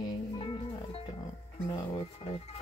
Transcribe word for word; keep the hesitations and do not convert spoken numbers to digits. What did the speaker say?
I don't know if I.